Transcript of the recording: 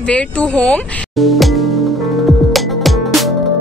Way to home.